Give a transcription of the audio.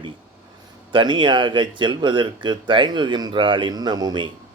தனியாகச் செல்வதற்கு தயங்குகின்றாள் இன்னமுமே.